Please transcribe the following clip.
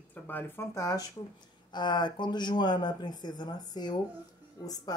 Trabalho fantástico. Quando Joana, a princesa, nasceu, os